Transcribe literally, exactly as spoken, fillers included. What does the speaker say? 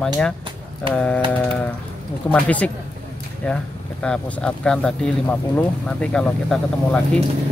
Namanya eh, hukuman fisik ya, kita push up-kan tadi lima puluh, nanti kalau kita ketemu lagi.